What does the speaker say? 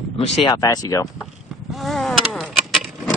Let me see how fast you go.